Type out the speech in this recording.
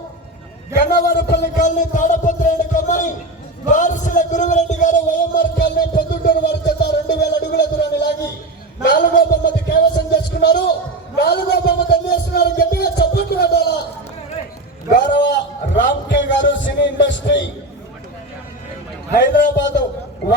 గన్నవరపల్లి colony Tadipatri కమ్మాయి వారసుల Guruvi Reddy గారు YMR colony Proddatur వారి చేత 2000 అడుగుల దూరాన్ని లాగి నాలుగో బొమ్మతి కైవసం చేసుకున్నారు. నాలుగో బొమ్మతి అందజేస్తున్నారు. గట్టిగా చప్పట్లు కొట్టాలా. గౌరవ రామ్కే గారు, సినీ ఇండస్ట్రీ, హైదరాబాదు.